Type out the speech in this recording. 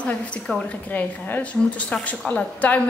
Heeft die code gekregen. Hè? Dus we moeten straks ook alle tuin.